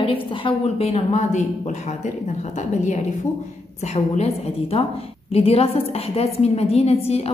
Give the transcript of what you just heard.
يعرف تحول بين الماضي والحاضر، إذا خطأ، بل يعرف تحولات عديدة. لدراسة أحداث من مدينة.